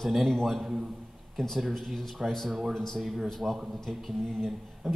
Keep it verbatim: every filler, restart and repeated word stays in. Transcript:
And anyone who considers Jesus Christ their Lord and Savior is welcome to take communion. I'm